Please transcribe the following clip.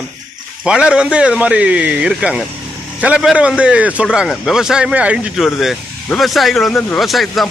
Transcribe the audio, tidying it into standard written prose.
பலர் வந்து அது மாதிரி இருக்காங்க. சில பேர் வந்து சொல்கிறாங்க, விவசாயமே அழிஞ்சிட்டு வருது, விவசாயிகள் வந்து அந்த விவசாயத்தை தான்.